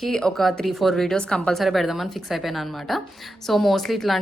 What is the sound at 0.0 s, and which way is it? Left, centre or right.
Speech, centre.